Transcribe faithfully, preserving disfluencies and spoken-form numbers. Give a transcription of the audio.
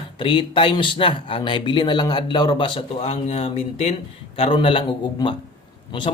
Three times na ang nahibili na lang adlaw ra ba sa atoang uh, maintain karon na lang og ugma. Unsa.